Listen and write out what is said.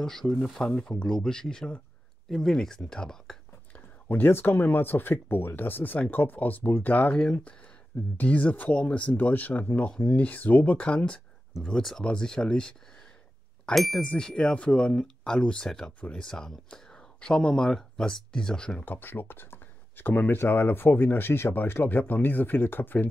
Schöne Pfanne von Global Shisha, den wenigsten Tabak. Und jetzt kommen wir mal zur Fickbowl. Das ist ein Kopf aus Bulgarien. Diese Form ist in Deutschland noch nicht so bekannt, wird es aber sicherlich. Eignet sich eher für ein Alu-Setup, würde ich sagen. Schauen wir mal, was dieser schöne Kopf schluckt. Ich komme mir mittlerweile vor wie in der Shisha, aber ich glaube, ich habe noch nie so viele Köpfe.